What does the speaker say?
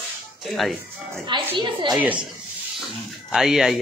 आइए आइए आइए सर, आइए आइए।